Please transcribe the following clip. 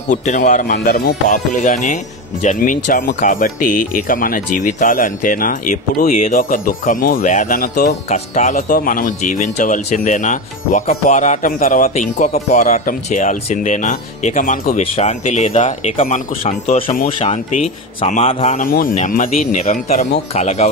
పుట్టిన వారమందరము పాపులుగానే జన్మించాము కాబట్టి ఇక మన జీవితాలు అంతేనా? ఎప్పుడూ ఏదో ఒక దుఃఖము, వేదనతో, కష్టాలతో మనము జీవించవలసిందేనా? ఒక పోరాటం తర్వాత ఇంకొక పోరాటం చేయాల్సిందేనా? ఇక మనకు విశ్రాంతి లేదా? ఇక మనకు సంతోషము, శాంతి, సమాధానము, నెమ్మది నిరంతరము కలగ?